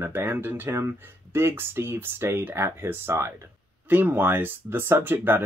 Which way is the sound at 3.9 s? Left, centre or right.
Right.